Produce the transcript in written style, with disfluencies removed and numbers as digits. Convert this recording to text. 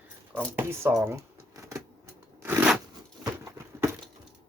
กล่องที่สอง